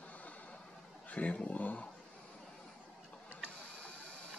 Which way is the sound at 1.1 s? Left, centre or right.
Left.